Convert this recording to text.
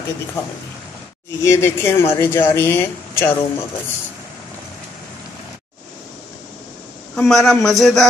के दिखाऊंगी। ये देखें हमारे जा रहे हैं चारों मगज़। हमारा मज़ेदार।